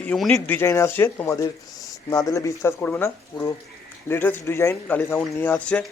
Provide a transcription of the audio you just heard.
Unique design আসছে, তোমাদের না দিলে বিশ্বাস করবে না, পুরো লেটেস্ট ডিজাইন লালি সাউন্ড নিয়ে আসছে।